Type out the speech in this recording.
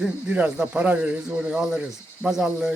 Biraz da para veririz, onu alırız. Pazarlığı.